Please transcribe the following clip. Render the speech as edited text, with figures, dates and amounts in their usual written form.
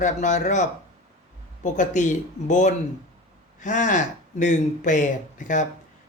รับนอยรอบ ปกติบน 518 นะครับ